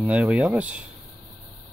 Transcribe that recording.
And there we have it.